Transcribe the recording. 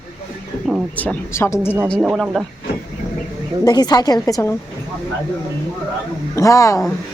আচ্ছা, 60 ইঞ্চি নাইটি নেবো না আমরা। দেখি সাইকেল পেছনে। হ্যাঁ।